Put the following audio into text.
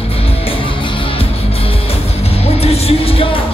With your shoes got.